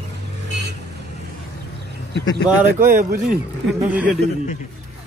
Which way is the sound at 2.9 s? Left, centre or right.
Right.